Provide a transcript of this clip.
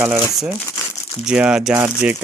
Colour আছে, যার যে।